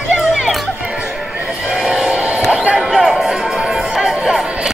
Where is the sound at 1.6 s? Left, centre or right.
Centre.